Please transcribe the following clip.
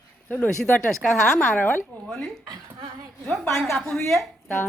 તો ડોશી તો ટસકા હા મારે હોલ. ઓલી જો બાન કાપુ એ.